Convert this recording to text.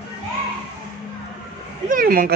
Hindi mo naman.